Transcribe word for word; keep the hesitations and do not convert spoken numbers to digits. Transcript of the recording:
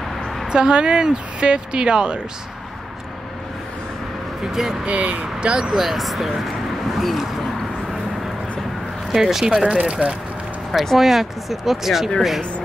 It's a hundred and fifty dollars. If you get a Douglas, they're eighty-one. So they're cheaper. Quite a bit of a price. Oh yeah, because it looks cheaper. yeah, There is.